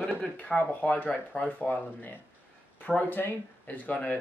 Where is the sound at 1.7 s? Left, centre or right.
Left.